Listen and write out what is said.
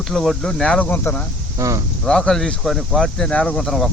వడ్లు నేలగుంతన రోకలు తీసుకొని పాడితే నేలగుంతన.